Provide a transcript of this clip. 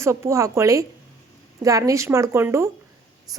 ಸೊಪ್ಪು ಹಾಕ್ಕೊಳ್ಳಿ. ಗಾರ್ನಿಷ್ ಮಾಡಿಕೊಂಡು.